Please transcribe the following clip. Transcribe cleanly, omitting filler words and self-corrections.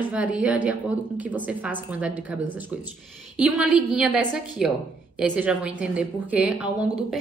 Varia de acordo com o que você faz, quantidade de cabelo, essas coisas. E uma liguinha dessa aqui, ó. E aí vocês já vão entender porque ao longo do